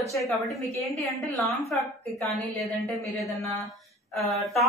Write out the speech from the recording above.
వచ్చాయి కాబట్టి మీకు ఏంటి అంటే లాంగ్ ఫ్రాక్ కానీ లేదంటే మీరు ఏదన్నా టాప్.